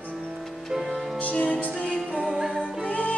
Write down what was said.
Gently fold me.